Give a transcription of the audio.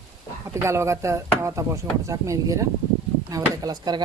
අපි ගලවගත්ත තවත් අපෝෂක කොටසක් මේ විදිහට නැවත එකලස් කරගන්න.